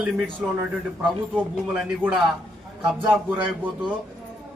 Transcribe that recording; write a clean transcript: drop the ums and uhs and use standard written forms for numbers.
లిమిట్స్లో ఉన్నటువంటి ప్రభుత్వ భూములన్నీ కూడా కబ్జాకు గురైపోతూ.